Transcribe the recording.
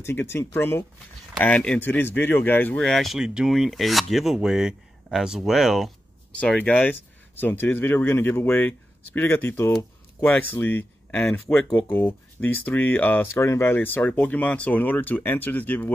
Tinkatink promo. And in today's video, guys, we're actually doing a giveaway as well. Sorry, guys. So in today's video, we're going to give away Sprigatito, Quaxly, and Fuecoco. These three Scarlet and Violet starter Pokemon. So in order to enter this giveaway,